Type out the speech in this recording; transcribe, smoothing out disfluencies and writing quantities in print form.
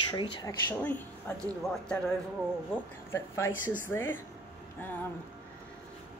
Treat, actually. I do like that overall look that faces there.